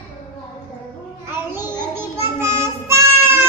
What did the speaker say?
Ali di.